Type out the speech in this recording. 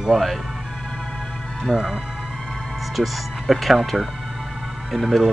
Why? No. It's just a counter in the middle